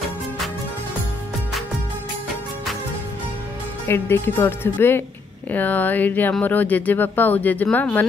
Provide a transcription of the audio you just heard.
ଏଇଠି ଦେଖିପାରୁଥିବେ, ଏଇଠି ଆମର ଜେଜେବାପା ଆଉ ଜେଜେମା ମାନେ।